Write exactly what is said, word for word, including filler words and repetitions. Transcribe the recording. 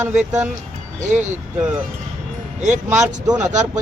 वेतन ए एक मार्च दोन हजार.